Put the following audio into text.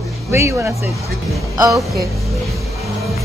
Where you wanna sit? Okay.